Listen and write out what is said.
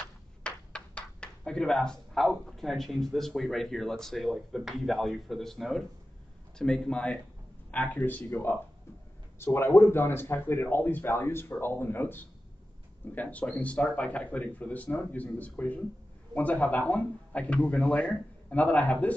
I could have asked, how can I change this weight right here, let's say like the B value for this node, to make my accuracy go up? So what I would have done is calculated all these values for all the nodes. Okay, so I can start by calculating for this node using this equation. Once I have that one, I can move in a layer. And now that I have this